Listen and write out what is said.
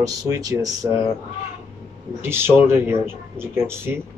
Switch is desoldered here, as you can see.